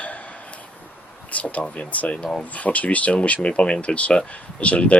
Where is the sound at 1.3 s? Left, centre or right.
Left.